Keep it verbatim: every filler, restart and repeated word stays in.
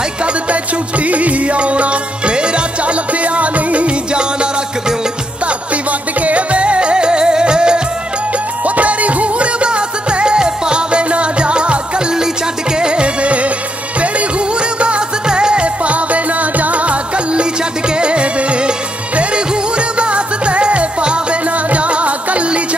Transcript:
کد تے چھٹی آؤنا، میرا چل پیا نہیں جانا، رکھ دیو دھرتی وڈھ کے وے۔ اوہ تیری حور واسطے پاوے نہ جا کلی چھڈ کے وے، تیری حور واسطے پاوے نہ جا کلی چھڈ کے وے، تیری حور واسطے پاوے نہ جا کلی۔